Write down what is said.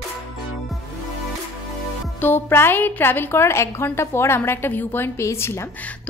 তো প্রায় ট্রাভেল করার 1 ঘন্টা পর আমরা একটা ভিউ পয়েন্ট পেয়েছিলাম। তো